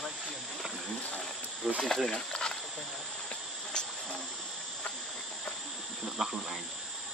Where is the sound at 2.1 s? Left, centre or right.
Left.